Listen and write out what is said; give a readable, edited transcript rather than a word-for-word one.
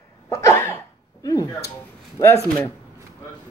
Bless me.